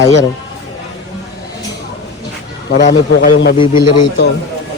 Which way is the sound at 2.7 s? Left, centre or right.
Left.